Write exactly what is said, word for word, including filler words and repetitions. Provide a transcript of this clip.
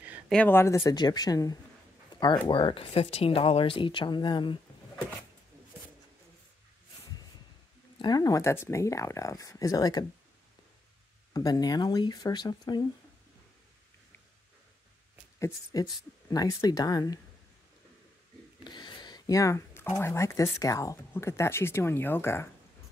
They have a lot of this Egyptian artwork, fifteen dollars each on them. I don't know what that's made out of. Is it like a, a banana leaf or something? It's, it's nicely done. Yeah. Oh, I like this gal. Look at that. She's doing yoga.